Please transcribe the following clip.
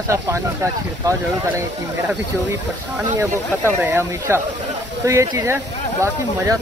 सा पानी का छिड़काव जरूर करेंगे कि मेरा भी जो भी परेशानी है वो ख़त्म रहे हमेशा। तो ये चीज़ है, बाकी मज़ा।